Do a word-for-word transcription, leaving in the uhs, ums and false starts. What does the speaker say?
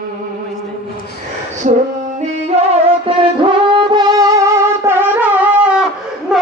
সুন্নিয়তের ধ্রুব তারা।